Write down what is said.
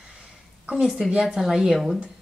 Cum este viața la Ieud?